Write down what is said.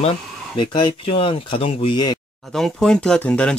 메카에 필요한 가동 부위에 가동 포인트가 된다는.